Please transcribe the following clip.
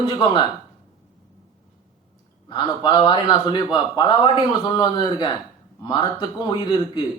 புரிஞ்சுக்கோங்க. நானும் பல வாரம் நான் சொல்லி பல வாட்டி உங்களுக்கு சொல்ல வந்து இருக்கேன். மரத்துக்கும் உயிர் இருக்கு.